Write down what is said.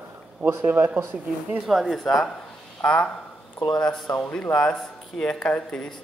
Você vai conseguir visualizar a coloração lilás, que é característica.